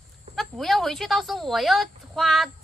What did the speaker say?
那不要回去，到时候我要花。